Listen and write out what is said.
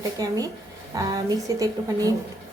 এটাকে আমি মিক্সিতে একটুখানি।